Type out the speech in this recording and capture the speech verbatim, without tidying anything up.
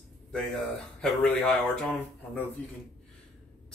They uh, have a really high arch on them. I don't know if you can